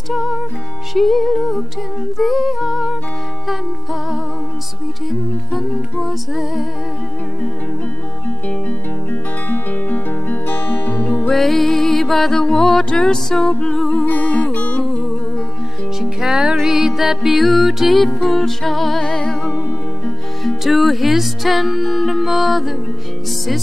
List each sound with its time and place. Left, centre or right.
0.1 s music: centre
5.5 s music: centre
9.1 s guitar: left
11.1 s music: left
11.3 s music: centre
14.2 s music: left
16.0 s music: centre
20.4 s music: centre